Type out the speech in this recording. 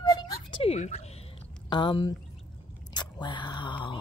Running off to? Wow.